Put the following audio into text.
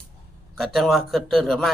ก็จั่งว่าคิดตื่นขึ้นมา